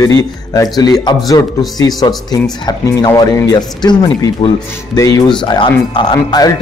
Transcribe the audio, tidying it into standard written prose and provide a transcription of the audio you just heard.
Very actually absurd to see such things happening in our India. Still many people, they use, I'll